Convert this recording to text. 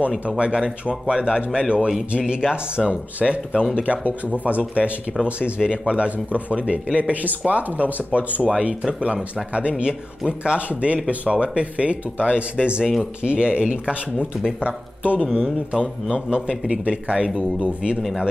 Então vai garantir uma qualidade melhor aí de ligação, certo? Então daqui a pouco eu vou fazer o teste aqui para vocês verem a qualidade do microfone dele. Ele é IPX4, então você pode suar aí tranquilamente na academia. O encaixe dele, pessoal, é perfeito, tá? Esse desenho aqui, ele encaixa muito bem para todo mundo, então não tem perigo dele cair do ouvido nem nada.